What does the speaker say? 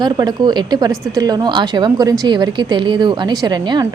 పడకు, ఎట్టి పరిస్థితుల్లోనూ ఆ శవం గురించి ఎవరికీ తెలియదు అని శరణ్య అంటుంది.